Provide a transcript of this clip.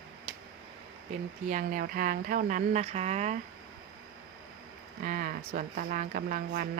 เป็นเพียงแนวทางเท่านั้นนะคะ ส่วนตารางกำลังวัน